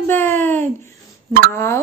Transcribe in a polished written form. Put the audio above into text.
Bed. Now.